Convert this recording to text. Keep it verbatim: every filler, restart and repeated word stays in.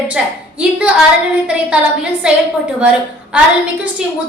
பெற்ற இந்து அறநிலைத்துறை தலைமையில் செயல்பட்டு வரும் அருள்மிகு ஸ்ரீ.